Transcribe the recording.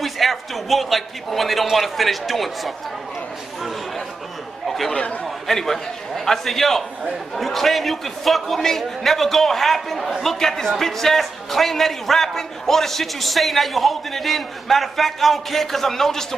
Always after wood like people when they don't want to finish doing something. Okay, whatever. Anyway, I said, yo, you claim you can fuck with me? Never gonna happen. Look at this bitch ass, claim that he rapping. All the shit you say, now you holding it in. Matter of fact, I don't care because I'm known just to